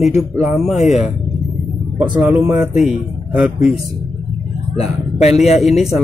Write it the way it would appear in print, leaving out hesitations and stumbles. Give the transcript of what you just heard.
Hidup lama ya, kok selalu mati habis. Lah, Pelia ini salah